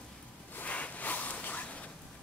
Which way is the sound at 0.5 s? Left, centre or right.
Left.